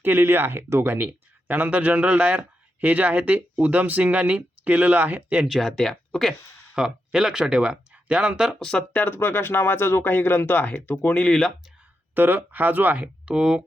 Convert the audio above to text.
केलेली आहे दोघांनी. त्यानंतर जनरल डायर हे जे आहे ते उधम सिंगांनी केलेलं आहे यांची हत्या. ओके, हां, हे लक्षात ठेवा. त्यानंतर सत्यार्थ प्रकाश नावाचा जो काही ग्रंथ आहे तो कोणी लिहिला? तर हा जो आहे तो